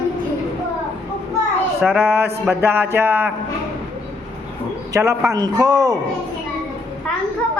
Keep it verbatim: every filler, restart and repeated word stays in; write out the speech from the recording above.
સરસ, બધા સાચા. ચલો, પંખો. પંખો.